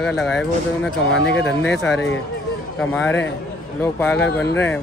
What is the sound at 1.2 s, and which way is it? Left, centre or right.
Speech, left.